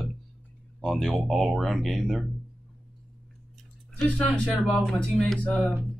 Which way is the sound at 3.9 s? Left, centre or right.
Centre.